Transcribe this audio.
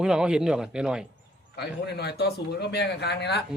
พี่น้องเขาเห็นอยู่กันน้อย ปลายหูหน่อยๆต่อสู้กันก็แม่ข้างๆนี่ละ